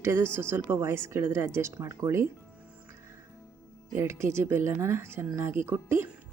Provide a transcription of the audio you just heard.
ಇದು ಸ್ವಲ್ಪ ವಾಯ್ಸ್ ಕೇಳಿದ್ರೆ ಅಡ್ಜಸ್ಟ್ ಮಾಡ್ಕೊಳ್ಳಿ. 2 kg ಬೆಲ್ಲನ ಚೆನ್ನಾಗಿ ಕುಟ್ಟಿ.